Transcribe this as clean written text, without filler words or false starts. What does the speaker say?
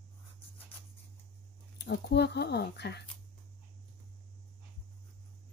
เอาขั้วเขาออกค่ะ